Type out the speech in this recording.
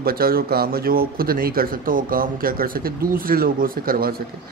बचा जो काम है जो वो खुद नहीं कर सकता वो काम वो क्या कर सके, दूसरे लोगों से करवा सके।